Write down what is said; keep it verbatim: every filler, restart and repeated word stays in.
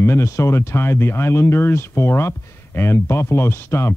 Minnesota tied the Islanders four up, and Buffalo stomped.